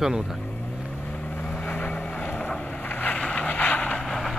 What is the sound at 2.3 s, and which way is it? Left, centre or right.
Boat, left.